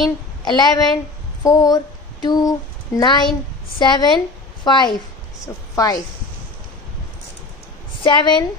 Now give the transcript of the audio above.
11, 4, 2, 9, 7, 5. So 5, 7.